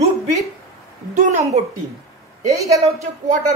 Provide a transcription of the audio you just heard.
Group B 2 নম্বর team. এই গেল হচ্ছে কোয়ার্টার।